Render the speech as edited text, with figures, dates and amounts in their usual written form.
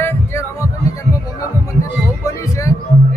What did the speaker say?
જે રામાપીરની જન્મભૂમિમાં મંદિર નવું બન્યું છે.